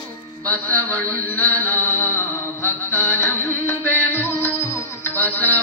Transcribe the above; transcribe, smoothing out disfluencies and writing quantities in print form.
ಬಸವಣ್ಣನ ಭಕ್ತನೆಂಬೆನು.